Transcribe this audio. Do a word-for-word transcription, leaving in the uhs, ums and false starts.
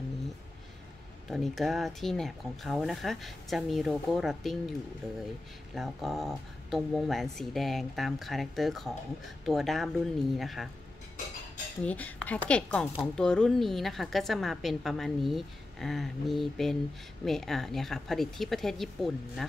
นี้ ตัวนี้ก็ที่แหนบของเขานะคะ จะมีโลโก้ Rotring อยู่เลย แล้วก็ตรงวงแหวนสีแดงตาม character ของตัวด้ามรุ่นนี้นะคะ นี้แพ็กเกจกล่องของตัวรุ่นนี้นะคะ ก็จะมาเป็นประมาณนี้อ่ามีเป็นเมอ่าเนี่ยค่ะ ผลิตที่ประเทศญี่ปุ่นนะ